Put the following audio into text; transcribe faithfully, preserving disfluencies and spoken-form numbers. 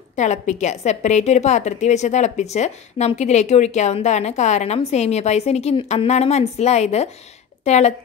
തിളപ്പിക്കുക. സെപ്പറേറ്റ് ഒരു പാത്രത്തിൽ വെച്ച് തിളപ്പിച്ച് നമുക്കിതിലേക്ക് ഒഴിക്കാവുന്നതാണ്. കാരണം സേമിയ പായസം എനിക്ക് അന്നാണ് മനസ്സിലായത്, തിള.